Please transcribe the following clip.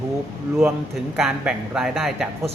รวมถึงการแบ่งรายได้จากโฆษ